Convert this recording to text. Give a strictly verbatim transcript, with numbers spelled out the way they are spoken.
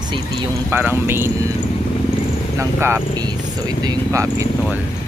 City yung parang main ng Capiz. So ito yung Capitol.